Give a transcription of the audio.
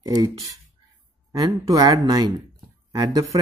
8, and to add 9, add the